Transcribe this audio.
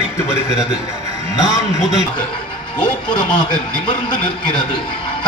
வருகிறது. நான் முதல் கோபுரமாக நிமிர்ந்து நிற்கிறது.